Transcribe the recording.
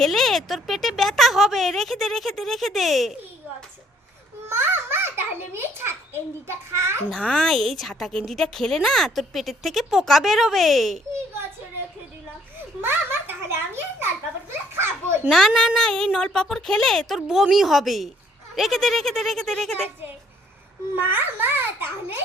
খেলে তোর পেটে ব্যথা হবে, রেখে দে, রেখে দে, রেখে দে। ঠিক আছে মা। মা, তাহলে আমি এই ছাতা ক্যান্ডিটা খাই। না, এই ছাতা ক্যান্ডিটা খেলে না তোর পেটের থেকে পোকা বেরোবে। ঠিক আছে, রেখে দিলাম। মা, মা, তাহলে আমি এই লাল পাপড়গুলো খাবোই। না না না, এই নল পাপড় খেলে তোর বমি হবে। রেখে দে, রেখে দে, রেখে দে, রেখে দে। ঠিক আছে। মা, মা, তাহলে।